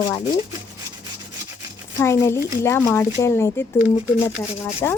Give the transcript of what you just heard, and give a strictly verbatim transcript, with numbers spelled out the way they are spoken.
Finally ఇలా మామిడికాయలను అయితే తురుముకున్న తర్వాత.